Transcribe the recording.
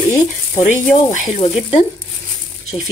إيه طرية وحلوه جدا. شايفين؟